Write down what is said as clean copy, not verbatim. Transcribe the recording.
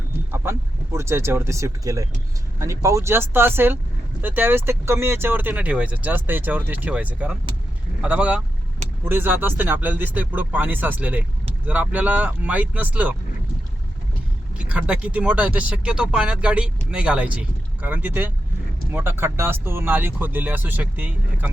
आपण पुढच्या याच्यावरती शिफ्ट केलं आहे. आणि पाऊस जास्त असेल तर त्यावेळेस ते कमी याच्यावरती नाही ठेवायचं, जास्त याच्यावरतीच ठेवायचं. कारण आता बघा, पुढे जात असताना आपल्याला दिसतंय पुढं पाणी साचलेलं आहे. जर आपल्याला माहीत नसलं की खड्डा किती मोठा आहे, तर शक्यतो पाण्यात गाडी नाही घालायची, कारण तिथे मोठा खड्डा असतो, नाली खोदलेली असू शकते एखादा.